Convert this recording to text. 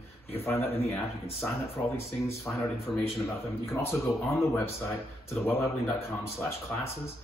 You can find that in the app. You can sign up for all these things, find out information about them. You can also go on the website to thewellabilene.com/classes.